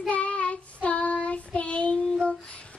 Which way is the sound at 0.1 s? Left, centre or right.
Left.